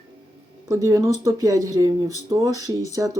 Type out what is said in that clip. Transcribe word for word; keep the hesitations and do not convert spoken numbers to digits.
По дев'яносто п'ять гривень, сто шістдесят.